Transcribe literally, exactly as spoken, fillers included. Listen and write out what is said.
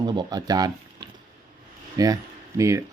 แล้วบอกอาจารย์ เนี่ยนี่